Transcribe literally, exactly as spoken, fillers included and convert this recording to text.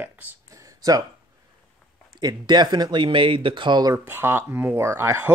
So it definitely made the color pop more. I hope.